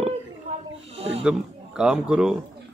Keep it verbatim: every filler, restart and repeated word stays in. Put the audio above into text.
एकदम काम करो।